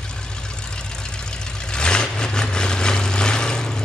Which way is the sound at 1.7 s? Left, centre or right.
Left.